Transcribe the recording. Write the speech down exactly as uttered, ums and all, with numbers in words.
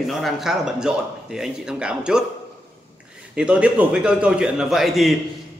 Nó đang khá là bận rộn thì anh chị thông cảm một chút. Thì tôi tiếp tục với câu, câu chuyện là vậy thì.